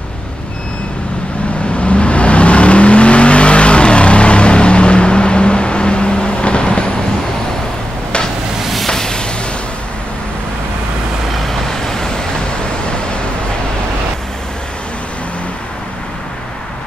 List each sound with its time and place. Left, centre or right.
1.8 s vehicle: left
8.8 s a sound: centre
11.4 s vehicle: centre